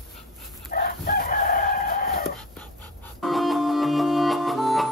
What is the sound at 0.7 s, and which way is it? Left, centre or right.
Chicken, left.